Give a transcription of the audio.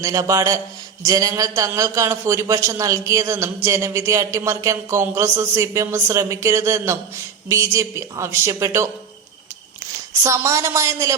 നിലപാട്. ജനങ്ങൾ തങ്ങൾക്കാണ് ഭൂരിപക്ഷം നൽകിയതെന്നും ജനവിധി അട്ടിമറിക്കാൻ കോൺഗ്രസും CPM ശ്രമിക്കരുതെന്നും BJP ആവശ്യപ്പെട്ടു. സമാനമായ.